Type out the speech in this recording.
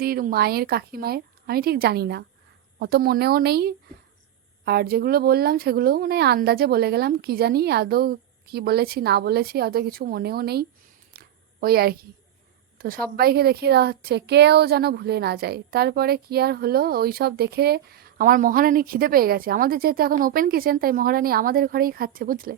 মায়ের কাকিমায়ের, আমি ঠিক জানি না, অত মনেও নেই। আর যেগুলো বললাম সেগুলোও মানে আন্দাজে বলে গেলাম, কি জানি আদৌ কি বলেছি না বলেছি, অত কিছু মনেও নেই, ওই আর কি। তো সবাইকে দেখিয়ে দেওয়া হচ্ছে, কেউ যেন ভুলে না যায়। তারপরে কি আর হলো, ওই সব দেখে আমার মহারানী খিদে পেয়ে গেছে। আমাদের যেহেতু এখন ওপেন কিচেন, তাই মহারানী আমাদের ঘরেই খাচ্ছে, বুঝলে।